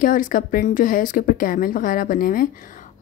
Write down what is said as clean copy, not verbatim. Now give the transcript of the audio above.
और इसका प्रिंट जो है उसके ऊपर कैमल वगैरह बने हुए हैं।